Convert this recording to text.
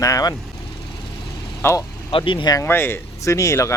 หน้ามัน เอาดินแห้งไว้ซื่อนี่แล้วก็